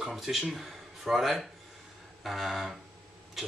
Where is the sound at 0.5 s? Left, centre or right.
Centre.